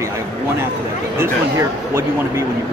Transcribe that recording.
I have one after that. But this one here, what do you want to be when you